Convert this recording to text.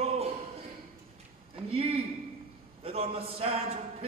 And ye that on the sands with